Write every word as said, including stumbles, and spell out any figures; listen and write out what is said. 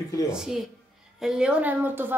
Leone. Sì, il leone è molto famoso.